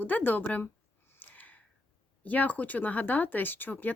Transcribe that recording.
Буде добре. Я хочу нагадати, що